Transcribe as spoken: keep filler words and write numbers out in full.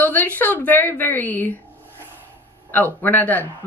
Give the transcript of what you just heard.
So they showed very, very... Oh, we're not done.